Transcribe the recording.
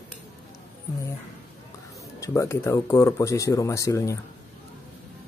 Ini ya. Coba kita ukur posisi rumah sealnya.